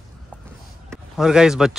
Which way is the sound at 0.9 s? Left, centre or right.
Centre.